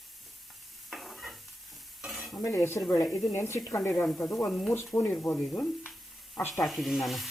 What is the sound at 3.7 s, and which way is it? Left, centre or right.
Speech, left.